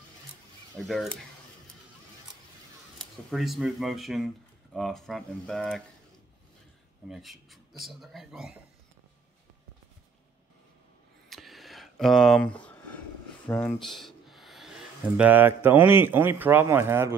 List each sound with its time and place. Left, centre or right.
0.7 s a man's voice: centre
3.0 s a man's voice: centre
7.1 s a man's voice: centre
11.2 s a sound: centre
13.5 s speech: centre